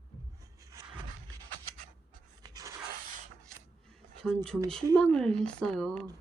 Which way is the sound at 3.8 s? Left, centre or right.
Centre.